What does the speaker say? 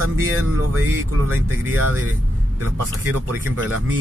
También los vehículos, la integridad de los pasajeros, por ejemplo, de las